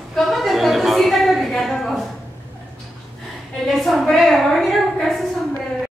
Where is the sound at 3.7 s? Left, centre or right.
Centre.